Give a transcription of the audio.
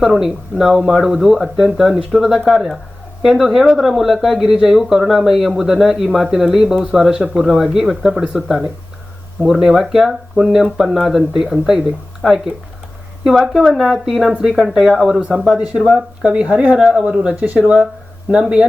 ಕರುಣಿ, ನಾವು ಮಾಡುವುದು ಅತ್ಯಂತ ನಿಷ್ಠುರದ ಕಾರ್ಯ ಎಂದು ಹೇಳೋದರ ಮೂಲಕ ಗಿರಿಜೆಯು ಕರುಣಾಮಯಿ ಎಂಬುದನ್ನು ಈ ಮಾತಿನಲ್ಲಿ ಬಹು ಸ್ವಾರಸ್ಯಪೂರ್ಣವಾಗಿ ವ್ಯಕ್ತಪಡಿಸುತ್ತಾನೆ. ಮೂರನೇ ವಾಕ್ಯ ಪುಣ್ಯಂ ಪನ್ನಾದಂತೆ ಅಂತ ಇದೆ. ಆಯ್ಕೆ: ಈ ವಾಕ್ಯವನ್ನು ತೀನಂ ಶ್ರೀಕಂಠಯ್ಯ ಅವರು ಸಂಪಾದಿಸಿರುವ, ಕವಿ ಹರಿಹರ ಅವರು ರಚಿಸಿರುವ, ನಂಬಿಯ.